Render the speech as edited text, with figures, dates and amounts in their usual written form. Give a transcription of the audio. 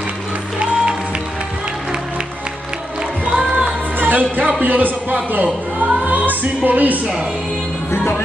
El cambio de zapato simboliza y también.